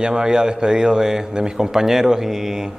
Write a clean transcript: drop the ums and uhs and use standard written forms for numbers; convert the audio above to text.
Ya me había despedido de mis compañeros y